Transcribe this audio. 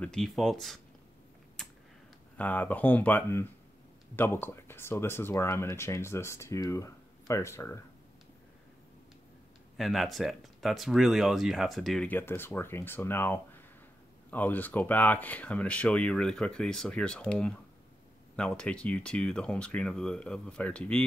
The defaults, the home button, double click. So this is where I'm going to change this to Firestartr. And that's it. That's really all you have to do to get this working. So now I'll just go back. I'm going to show you really quickly. So here's home. That will take you to the home screen of the Fire TV.